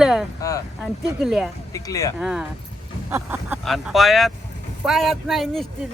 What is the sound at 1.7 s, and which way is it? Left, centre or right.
Speech, centre.